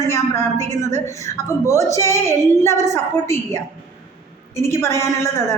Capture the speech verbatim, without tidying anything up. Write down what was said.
ഞാൻ പ്രാർത്ഥിക്കുന്നത്. അപ്പം ബോച്ചെയെ എല്ലാവരും സപ്പോർട്ട് ചെയ്യുക. എനിക്ക് പറയാനുള്ളത് അതാണ്.